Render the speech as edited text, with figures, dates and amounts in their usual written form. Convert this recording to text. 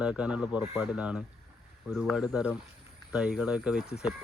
ഉണ്ടാക്കാനുള്ള പുറപ്പാടിലാണ്. ഒരുപാട് തരം തൈകളൊക്കെ വെച്ച് സെറ്റ്.